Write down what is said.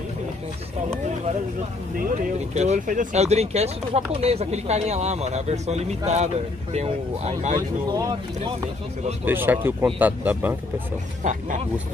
Dreamcast. É o Dreamcast do japonês, aquele carinha lá, mano. A versão limitada. Tem a imagem do presidente, não sei das Deixar aqui o contato da banca, pessoal.